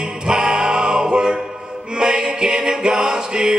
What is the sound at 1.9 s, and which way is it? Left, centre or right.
A capella, centre.